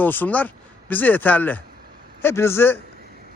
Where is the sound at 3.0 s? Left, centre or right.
Right.